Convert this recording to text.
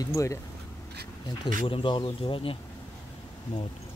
90 đấy. Em thử luôn, em đo luôn cho bác nhé. 1.